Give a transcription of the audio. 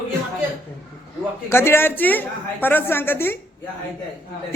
कधी डायरची? परत सांग कधी.